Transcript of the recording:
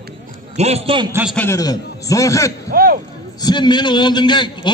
Doston Qashqadaryodan. Zohid, sen meni oldimga.